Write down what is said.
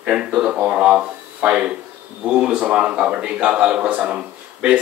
10 to the power of 5. భూములు సమానం కాబట్టి ఘాతాలు కూడా సమానం. బేస్.